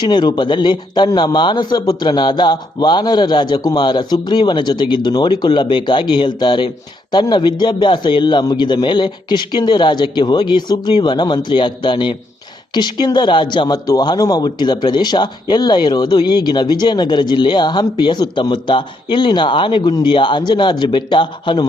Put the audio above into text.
ರೂಪದಲ್ಲಿ ತನ್ನ ಮಾನಸ ಪುತ್ರನಾದ ವಾನರ ರಾಜಕುಮಾರ ಸುಗ್ರೀವನ ಜೊತೆಗಿದ್ದು ನೋಡಿಕೊಳ್ಳಬೇಕಾಗಿ ಹೇಳ್ತಾರೆ. ತನ್ನ ವಿದ್ಯಾಭ್ಯಾಸ ಎಲ್ಲ ಮುಗಿದ ಮೇಲೆ ಕಿಷ್ಕಿಂಧೆ ರಾಜ್ಯಕ್ಕೆ ಹೋಗಿ ಸುಗ್ರೀವನ ಮಂತ್ರಿಯಾಗ್ತಾನೆ. ಕಿಷ್ಕಿಂಧ ರಾಜ್ಯ ಮತ್ತು ಹನುಮ ಹುಟ್ಟಿದ ಪ್ರದೇಶ ಎಲ್ಲ ಇರೋದು ಈಗಿನ ವಿಜಯನಗರ ಜಿಲ್ಲೆಯ ಹಂಪಿಯ ಸುತ್ತಮುತ್ತ. ಇಲ್ಲಿನ ಆನೆಗುಂಡಿಯ ಅಂಜನಾದ್ರಿ ಬೆಟ್ಟ ಹನುಮ.